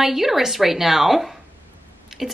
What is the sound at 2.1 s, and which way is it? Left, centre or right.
Tick-tock, centre.